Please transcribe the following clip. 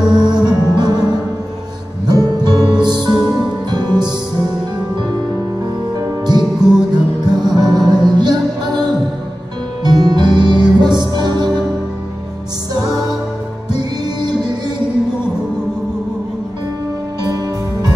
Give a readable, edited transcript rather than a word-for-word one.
Ng puso ko sa'yo, di ko na kaya ang umiwas pa sa piling mo.